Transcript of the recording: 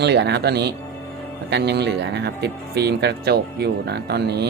เหลือนะครับตอนนี้ ประกันยังเหลือนะครับ ติดฟิล์มกระจกอยู่นะตอนนี้